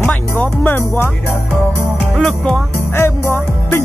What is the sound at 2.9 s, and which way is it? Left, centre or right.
Music, left.